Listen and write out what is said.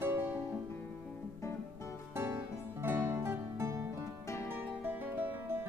(no speech)